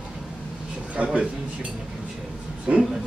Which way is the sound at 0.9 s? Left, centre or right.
Right.